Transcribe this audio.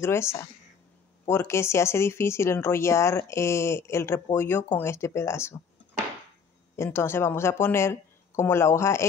Gruesa, porque se hace difícil enrollar el repollo con este pedazo. Entonces vamos a poner, como la hoja